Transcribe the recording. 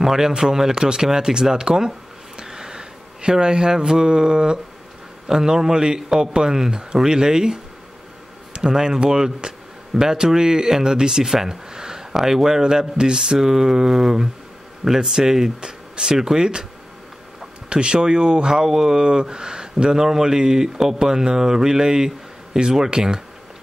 Marian from electroschematics.com. Here I have a normally open relay, a 9 volt battery and a DC fan. I wired up this, let's say, circuit to show you how the normally open relay is working.